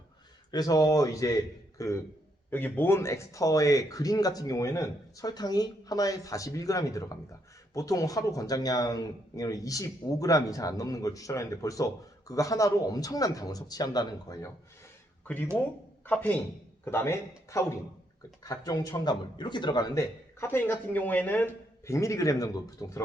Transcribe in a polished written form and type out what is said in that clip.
그래서 이제 여기 몬 엑스터의 그린 같은 경우에는 설탕이 하나에 41g이 들어갑니다. 보통 하루 권장량을 25g 이상 안 넘는 걸 추천하는데 벌써 그거 하나로 엄청난 당을 섭취한다는 거예요. 그리고 카페인, 그 다음에 타우린, 각종 첨가물 이렇게 들어가는데 카페인 같은 경우에는 100mg 정도 보통 들어갑니다.